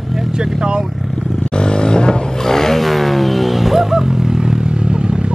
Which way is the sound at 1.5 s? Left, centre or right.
Left.